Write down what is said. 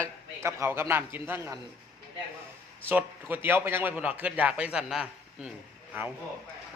กับข้าวกับน้ำกินทั้งอัน สดก๋วยเตี๋ยวไปยังไว้พุ่นดอก คิดอยากไปจั่งซั่นนะ เอา